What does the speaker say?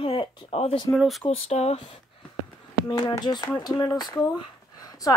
At all this middle school stuff. I mean, I just went to middle school. So